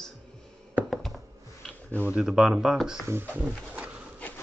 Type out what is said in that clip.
And we'll do the bottom box, number 4.